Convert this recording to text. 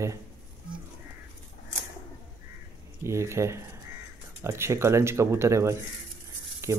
ये एक है अच्छे कलंच कबूतर है भाई। के।